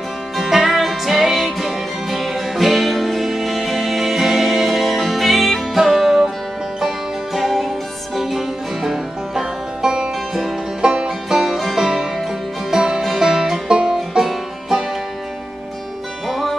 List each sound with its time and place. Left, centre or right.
0.5 s music: centre
7.3 s music: centre; by 11.1 s right
11.2 s music: centre
12.7 s music: right
13.7 s music: right
16.3 s music: centre